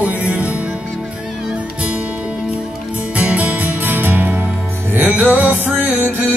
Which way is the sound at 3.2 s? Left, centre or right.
Right.